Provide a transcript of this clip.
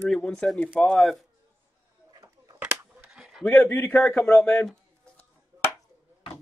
3 of 175. We got a beauty card coming up, man.